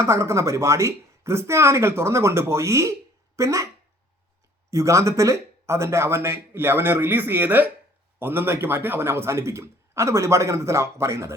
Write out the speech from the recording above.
തകർക്കുന്ന പരിപാടി ക്രിസ്ത്യാനികൾ തുറന്നു കൊണ്ടുപോയി. പിന്നെ യുഗാന്തത്തിൽ അവനെ റിലീസ് ചെയ്ത് ഒന്നൊന്നാക്കി മാറ്റി അവനെ അവസാനിപ്പിക്കും. അത് വെളിപാട് ഗ്രന്ഥത്തിലാണ് പറയുന്നത്.